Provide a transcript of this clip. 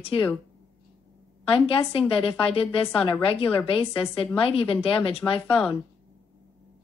Too. I'm guessing that if I did this on a regular basis it might even damage my phone.